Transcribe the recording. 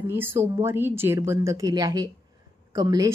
सोमवारी जेरबंद केले आहे. कमलेश.